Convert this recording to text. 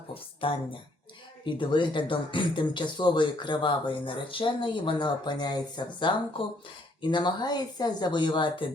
Повстання. Під виглядом тимчасової кривавої нареченої вона опиняється в замку і намагається завоювати.